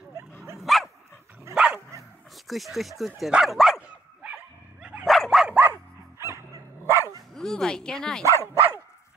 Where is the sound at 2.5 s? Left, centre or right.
Centre.